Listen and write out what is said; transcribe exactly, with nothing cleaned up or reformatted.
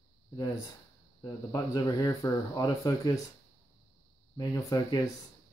It has the, the buttons over here for autofocus, manual focus,